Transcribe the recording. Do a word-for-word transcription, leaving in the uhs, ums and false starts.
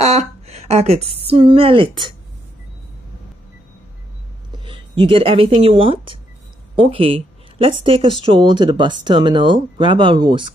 I could smell it. You get everything you want? Okay, let's take a stroll to the bus terminal, grab our roast.